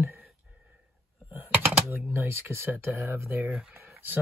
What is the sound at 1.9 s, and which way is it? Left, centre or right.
Speech, right.